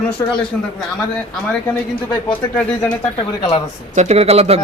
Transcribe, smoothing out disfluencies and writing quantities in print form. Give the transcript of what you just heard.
নষ্ট কালেকশন থাকবে। আমার এখানে কিন্তু ভাই প্রত্যেকটা ডিজাইনে চারটা করে কালার আছে। চারটে করে কালার থাকবে।